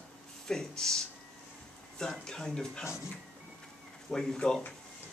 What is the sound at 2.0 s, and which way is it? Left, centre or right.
Speech, centre.